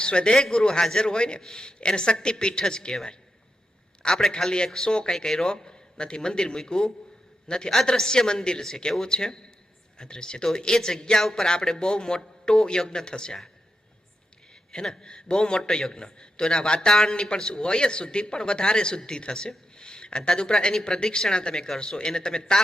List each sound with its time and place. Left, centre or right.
0.0 s a man's voice: centre
4.0 s a man's voice: centre
14.5 s a man's voice: centre